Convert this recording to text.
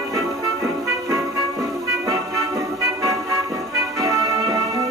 (no speech)